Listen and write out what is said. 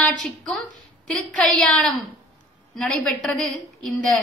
மீனாட்சிக்கும் திருக்கல்யாணம் நடைபெற்றது இந்த